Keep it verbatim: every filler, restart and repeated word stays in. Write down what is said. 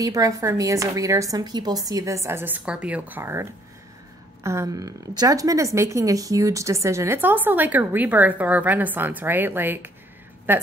Libra, for me as a reader, some people see this as a Scorpio card. Um, Judgment is making a huge decision. It's also like a rebirth or a renaissance, right? Like that.